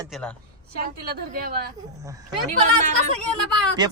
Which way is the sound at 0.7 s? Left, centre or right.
Right.